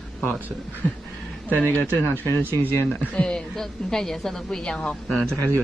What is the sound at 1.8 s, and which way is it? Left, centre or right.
Speech, left.